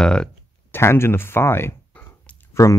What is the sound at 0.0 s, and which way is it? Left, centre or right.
Speech, centre.